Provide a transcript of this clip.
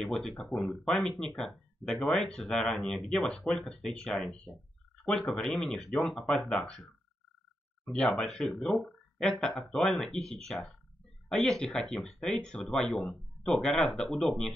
Возле какого-нибудь памятника, договориться заранее, где во сколько встречаемся, сколько времени ждем опоздавших. Для больших групп это актуально и сейчас. А если хотим встретиться вдвоем, то гораздо удобнее.